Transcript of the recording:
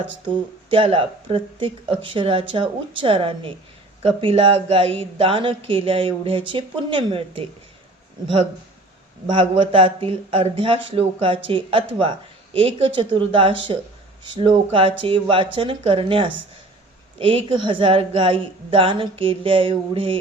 वाचतो त्याला प्रत्येक अक्षराच्या उच्चाराने कपिला गायी दान केल्याएवढ्याचे पुण्य मिळते. भागवतातील अर्ध्या श्लोकाचे अथवा एक चतुर्दश श्लोकाचे वाचन करण्यास 1000 गायी दान केल्याएवढे.